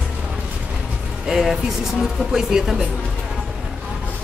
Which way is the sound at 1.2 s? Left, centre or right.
Centre.